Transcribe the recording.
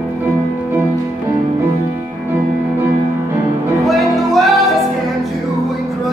When the world has scammed you and crushed.